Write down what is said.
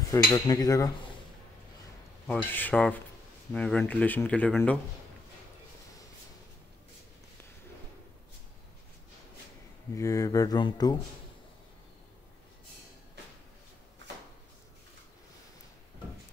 Fridge रखने की जगह और शाफ्ट में वेंटिलेशन के लिए विंडो। ये बेडरूम 2।